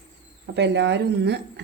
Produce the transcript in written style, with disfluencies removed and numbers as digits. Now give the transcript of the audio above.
അപ്പോൾ എല്ലാവരും ഒന്ന്